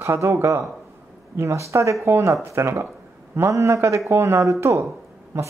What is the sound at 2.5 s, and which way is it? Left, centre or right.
Speech, right.